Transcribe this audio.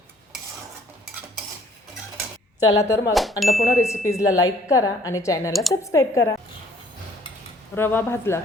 चला तर मग अन्नपूर्णा रेसिपीजला लाईक करा आणि चॅनलला सबस्क्राईब करा. रवा भाजला.